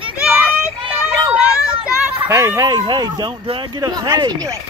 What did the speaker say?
Hey, hey, hey, don't drag it up. No, I should do it.